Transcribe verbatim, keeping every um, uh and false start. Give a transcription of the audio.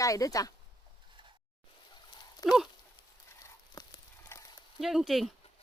ล้ๆด้วยจ้ะ นู่น เยอะจริงๆ